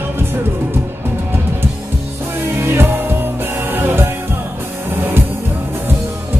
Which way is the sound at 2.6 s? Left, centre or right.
Right.